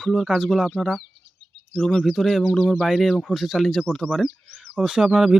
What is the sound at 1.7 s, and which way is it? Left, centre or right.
Speech, left.